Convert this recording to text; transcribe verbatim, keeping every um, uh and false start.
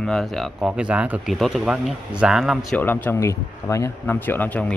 sẽ có cái giá cực kỳ tốt cho các bác nhé. Giá năm triệu năm trăm nghìn các bác nhé, năm triệu năm trăm nghìn.